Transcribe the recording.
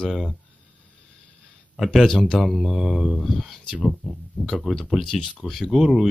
Опять он там типа какую-то политическую фигуру.